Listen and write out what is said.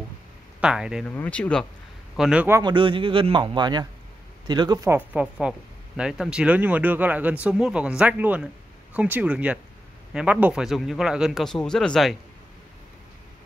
tải để nó mới chịu được. Còn nếu các bác mà đưa những cái gân mỏng vào nha thì nó cứ phọp phọp phọp. Đấy, thậm chí nếu như mà đưa các loại gân xốp mút vào còn rách luôn ấy, không chịu được nhiệt. Nên bắt buộc phải dùng những cái loại gân cao su rất là dày.